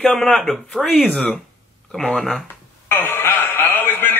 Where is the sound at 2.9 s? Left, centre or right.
Left.